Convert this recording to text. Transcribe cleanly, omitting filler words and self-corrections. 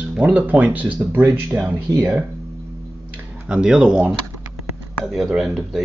One of the points is the bridge down here, and the other one at the other end of the